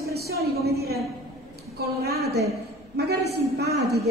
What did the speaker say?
Espressioni, come dire, colorate, magari simpatiche.